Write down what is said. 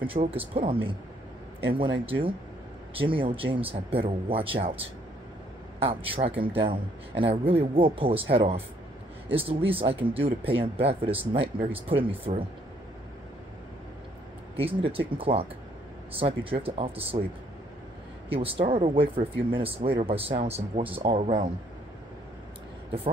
Ventriloquist put on me. And when I do, Jimmy O'James had better watch out. I'll track him down, and I really will pull his head off. It's the least I can do to pay him back for this nightmare he's putting me through. Gazing at the ticking clock, Snipey drifted off to sleep. He was startled awake for a few minutes later by sounds and voices all around. The